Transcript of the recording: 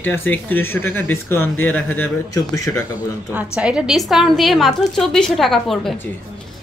এটা আছে 3100 টাকা, ডিসকাউন্ট দিয়ে রাখা যাবে 2400 টাকা পর্যন্ত। আচ্ছা, এটা ডিসকাউন্ট দিয়ে মাত্র 2400 টাকা পড়বে। জি।